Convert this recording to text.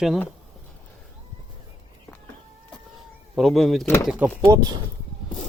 Пробуємо відкрити капот.